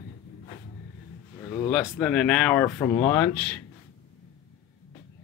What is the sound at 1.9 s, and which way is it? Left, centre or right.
Speech, centre.